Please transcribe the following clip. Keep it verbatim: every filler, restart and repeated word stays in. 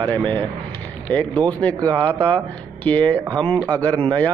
बारे में है। एक दोस्त ने कहा था कि हम अगर नया।